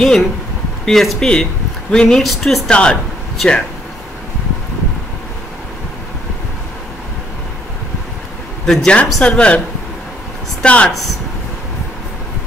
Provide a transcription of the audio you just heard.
In PHP, we need to start XAMPP. The XAMPP server starts.